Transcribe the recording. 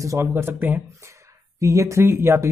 Solve कर सकते हैं कि ये 3 या तो।